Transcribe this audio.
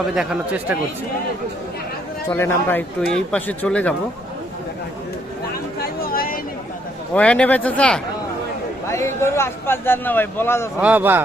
দেখানোর চেষ্টা করছি। চলেন আমরা একটু এই পাশে চলে যাব। ও নেবে চাচা? ভাই, গরু আশপাশ যান না ভাই, বলা যাচ্ছে। ও বা।